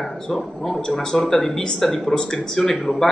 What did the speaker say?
Caso, no? C'è una sorta di lista di proscrizione globale.